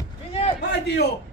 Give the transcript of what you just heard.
Hai, Dio!